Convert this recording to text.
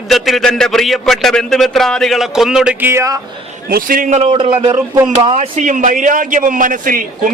യുദ്ധത്തിൽ തന്റെ പ്രിയപ്പെട്ട ബന്ധുമിത്രാദികളെ കൊന്നൊടുക്കിയ മുസ്ലിങ്ങളോടുള്ള വെറുപ്പും വാശിയും വൈരാഗ്യവും മനസ്സിൽ.